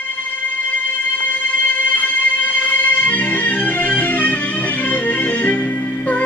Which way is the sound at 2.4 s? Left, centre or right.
Left.